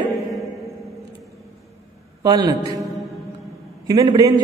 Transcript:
Walnut. Human brain.